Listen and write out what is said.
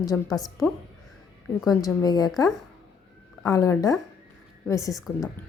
కొంచెం పసుపు, ఇవి కొంచెం వేగాక ఆలుగడ్డ వేసేసుకుందాం.